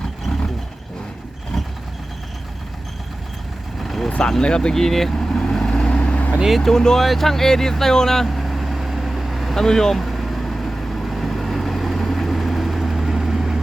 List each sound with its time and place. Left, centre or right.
0.0 s vehicle: centre
3.8 s vehicle: centre
4.2 s speech: centre
4.8 s vehicle: centre
6.6 s speech: centre
7.0 s vehicle: centre
9.6 s speech: centre
10.0 s vehicle: centre